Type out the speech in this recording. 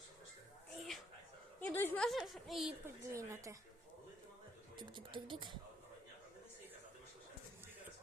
Дідусь, можеш її подвинути? Тик-тик-тик-тик.